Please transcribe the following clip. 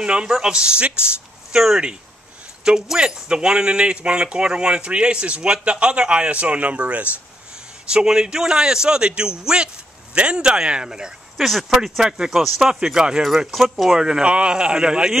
Number of 630. The width, the 1 1/8, 1 1/4, 1 3/8 is what the other ISO number is. So when they do an ISO, they do width, then diameter. This is pretty technical stuff you got here with a clipboard and an